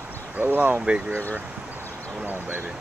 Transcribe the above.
Roll on, big river. Roll on, baby.